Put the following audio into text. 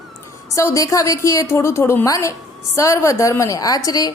સૌ દેખાવેખીએ થોડું થોડું માને, સર્વ ધર્મને આચરે.